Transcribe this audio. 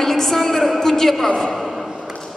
Александр Кутепов.